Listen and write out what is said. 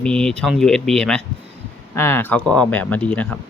มีช่อง USB เห็นไหม เขาก็ออกแบบมาดีนะครับ